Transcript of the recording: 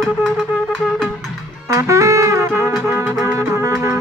(no speech)